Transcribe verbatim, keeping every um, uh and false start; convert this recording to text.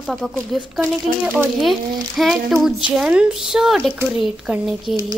पापा को गिफ्ट करने के लिए, और ये है to Gems decorate करने के लिए।